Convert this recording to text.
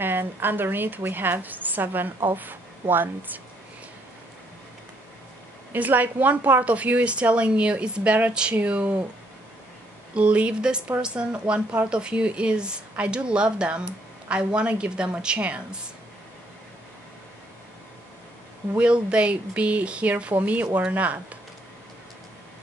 And underneath we have Seven of Wands. It's like one part of you is telling you it's better to leave this person. One part of you is, I do love them. I want to give them a chance. Will they be here for me or not?